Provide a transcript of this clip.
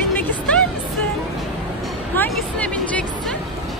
Binmek ister misin? Hangisine bineceksin?